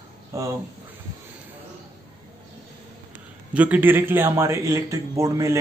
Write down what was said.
जो कि डायरेक्टली हमारे इलेक्ट्रिक बोर्ड में।